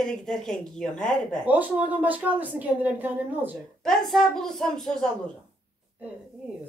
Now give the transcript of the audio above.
Yere giderken giyiyorum her ben. Olsun, oradan başka alırsın kendine bir tane, ne olacak? Ben sağ bulursam söz alırım. İyi.